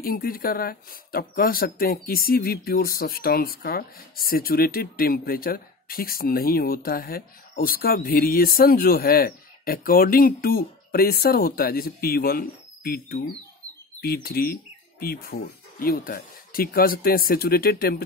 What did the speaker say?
Increase कर रहा है। तो आप कह सकते हैं किसी भी प्योर सब्सटेंस का saturated temperature fix नहीं होता है, उसका वेरिएशन जो है according to pressure होता है, जैसे P1, P2, P3, P4 ये होता है। ठीक, कह सकते हैं सैचुरेटेड टेम्परेचर।